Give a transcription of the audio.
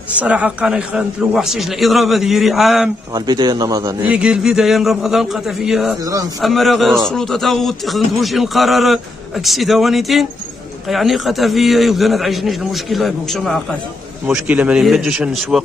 Ṣṣaraḥa qqan-ax ntlewwaḥ s ij n liḍrab ad yiri ɛam. Ɣer lbidaya n Ramaḍan. Yigi lbidaya n Ramaḍan, qa tafi, amara السلطات ur ttixdent bu ci n lqarar ak ssida wanitin. Yeɛni qa tafi iwdan ad ɛicen ij n lmuckila g uksum aɛqad. Lmuckila mani ma ǧa ca n leswaq